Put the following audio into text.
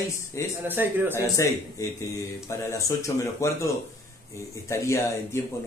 6, ¿es? A las 6 creo, sí. A las 6. Para las 8 menos cuarto estaría en tiempo.